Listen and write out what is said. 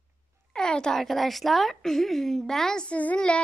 Evet arkadaşlar, ben sizinle.